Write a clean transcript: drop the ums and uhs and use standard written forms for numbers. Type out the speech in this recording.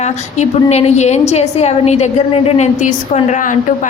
ఇప్పుడు నేను ఏం చేసి అవి నీ దగ్గర నుండి నేను తీసుకొనిరా అంటూ.